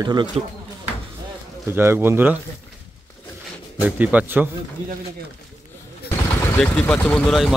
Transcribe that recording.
হলো একটু। তো যাই হোক বন্ধুরা, দেখতেই পাচ্ছ বন্ধুরা, এই।